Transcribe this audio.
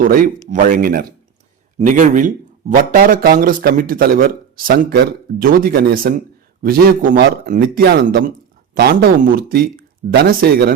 உரை வழங்கினர். நிகழ்வில் வட்டார காங்கிரஸ் கமிட்டி தலைவர் சங்கர், ஜோதி கணேசன், விஜயகுமார், நித்யானந்தம், தாண்டவமூர்த்தி, தனசேகரன்.